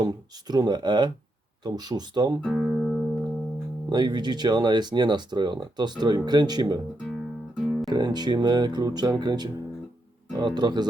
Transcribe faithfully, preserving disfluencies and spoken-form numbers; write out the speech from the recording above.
Strunę E, tą szóstą. No i widzicie, ona jest nienastrojona. To stroimy, kręcimy. Kręcimy kluczem, kręcimy. O, trochę.